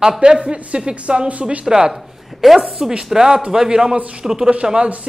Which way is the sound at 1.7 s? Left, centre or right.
Right.